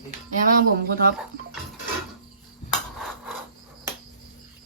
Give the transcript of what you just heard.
ไงบ้างผมคุณท็อป